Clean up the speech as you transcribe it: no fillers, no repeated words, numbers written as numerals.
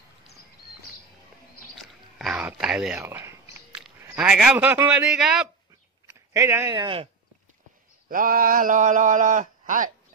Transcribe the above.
อ้าว ตายแล้ว อ้ายครับผม สวัสดีครับ เฮ็ดหยัง เฮ็ดหยัง รอ รอ รอ รอ อ้าย